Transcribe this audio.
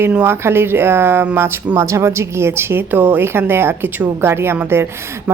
নোয়াখালীর মাঝামাঝি গিয়েছি, তো এখানে কিছু গাড়ি আমাদের।